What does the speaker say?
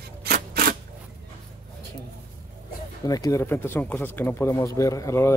Bueno, aquí de repente son cosas que no podemos ver a la hora de